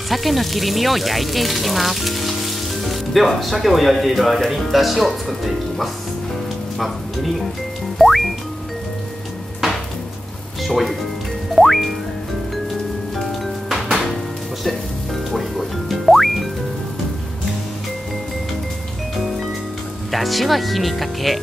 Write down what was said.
鮭の切り身を焼いていきます。では鮭を焼いている間に出汁を作っていきます。まずみりん、醤油、そしてオリーブオイル。だしは火にかけ、